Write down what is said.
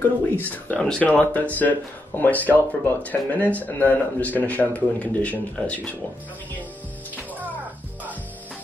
Go to waste. I'm just gonna let that sit on my scalp for about 10 minutes, and then I'm just gonna shampoo and condition as usual. Coming in.